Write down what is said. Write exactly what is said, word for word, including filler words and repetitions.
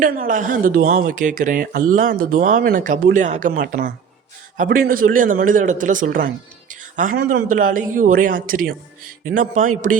நாளாக அந்த துவாவை கேட்குறேன், அல்லாஹ் அந்த துவாவை எனக்கு கபூலே ஆக்க மாட்டான் அப்படின்னு சொல்லி அந்த மனிதரிடத்துல சொல்கிறாங்க. அகமது ரஹ்மத்துல்லாஹி அலைஹிக்கு ஒரே ஆச்சரியம், என்னப்பா இப்படி.